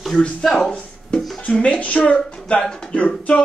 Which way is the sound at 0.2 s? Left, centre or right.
Centre.